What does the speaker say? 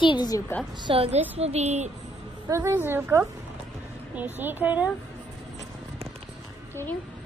See the Zuka. So this will be the Zuka. You see it kind of? Can you?